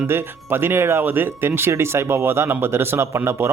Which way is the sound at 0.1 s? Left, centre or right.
Right.